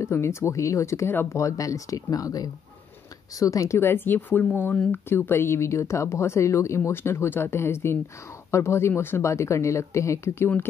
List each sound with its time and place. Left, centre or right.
0.0 s speech: left